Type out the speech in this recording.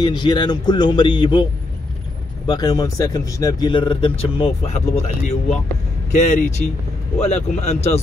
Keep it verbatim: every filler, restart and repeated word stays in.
جيرانهم كلهم ريبوا، باقي هما مساكن في جناب ديال الردم تما وفي واحد الوضع اللي هو كارثي. ولكم ان.